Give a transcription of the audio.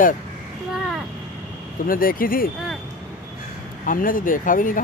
तुमने देखी थी? हमने तो देखा भी नहीं।